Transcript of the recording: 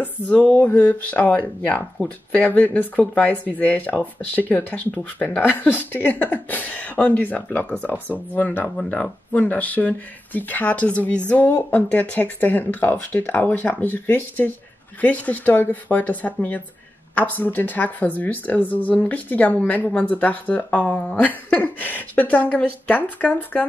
Ist so hübsch. Oh, ja, gut. Wer Wildnis guckt, weiß, wie sehr ich auf schicke Taschentuchspender stehe. Und dieser Block ist auch so wunderschön. Die Karte sowieso und der Text, der hinten drauf steht, auch. Ich habe mich richtig, richtig doll gefreut. Das hat mir jetzt absolut den Tag versüßt. Also so ein richtiger Moment, wo man so dachte, oh, ich bedanke mich ganz, ganz, ganz